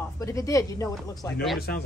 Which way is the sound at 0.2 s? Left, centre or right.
Centre.